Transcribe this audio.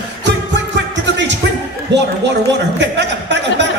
Quick, quick, quick, get to the beach, quick. Water, water, water. Okay, back up, back up, back up.